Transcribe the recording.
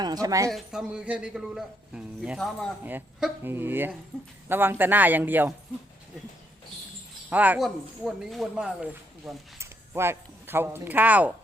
ใช่ไหม แค่ทำมือแค่นี้ก็รู้แล้ว เนี่ย เช้ามา เนี่ย ฮึบ เนี่ยระวังแต่หน้าอย่างเดียว เพราะว่า อ้วนอ้วนนี้อ้วนมากเลยทุกวัน ว่าเขากินข้าว